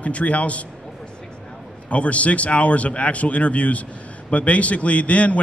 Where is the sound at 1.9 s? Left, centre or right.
Left.